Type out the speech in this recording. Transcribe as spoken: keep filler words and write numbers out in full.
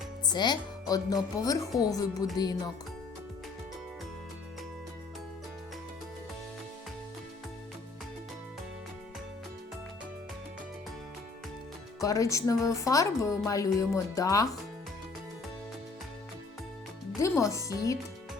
Це одноповерховий будинок. Коричневою фарбою малюємо дах, димохід.